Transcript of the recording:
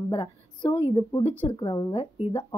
நம்புகிறேன். ஸோ இது பிடிச்சிருக்கிறவங்க இதை.